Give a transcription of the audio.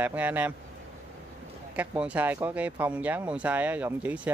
Đẹp nha anh em. Cắt bonsai có cái phong dáng bonsai á, rộng chữ C.